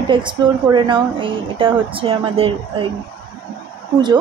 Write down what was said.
এটা এক্সপ্লোর করে নাও। এটা হচ্ছে আমাদের এই পুজো।